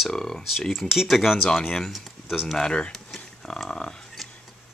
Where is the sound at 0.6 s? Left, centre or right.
Centre.